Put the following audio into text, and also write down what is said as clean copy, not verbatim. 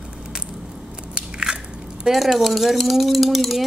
Voy a revolver muy muy bien.